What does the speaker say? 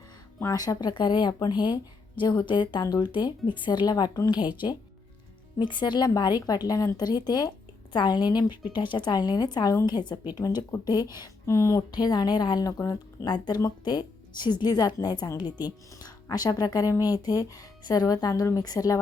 मग अशा प्रकारे आपण हे जे होते तांदूळ ते मिक्सरला वाटून घ्यायचे. मिक्सरला बारीक वाटल्यानंतरही ते चाळणीने, पिठाच्या चाळणीने चाळून घ्यायचं पीठ, म्हणजे कुठे मोठे दाणे राहायला नको, नाहीतर मग ते शिजली जात नाही चांगली ती. अशा प्रकारे मी इथे सर्व तांदूळ मिक्सरला.